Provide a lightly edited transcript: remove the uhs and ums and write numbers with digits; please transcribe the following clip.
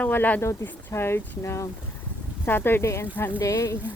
Wala daw discharge ng Saturday and Sunday.